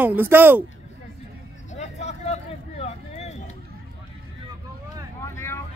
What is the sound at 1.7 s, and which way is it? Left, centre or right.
Vehicle, left.